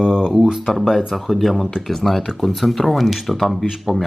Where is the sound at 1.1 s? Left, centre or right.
Centre.